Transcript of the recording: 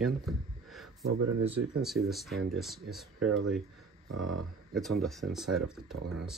In a little bit, and as you can see, the stand disc is fairly, it's on the thin side of the tolerance.